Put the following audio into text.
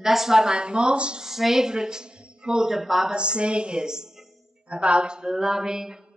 That's why my most favorite quote of Baba saying is about loving.